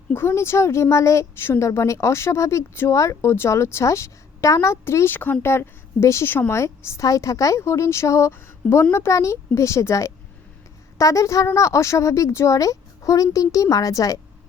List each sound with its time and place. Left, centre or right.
0.1 s a woman's voice: left